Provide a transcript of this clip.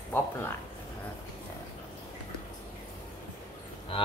Bóp lại.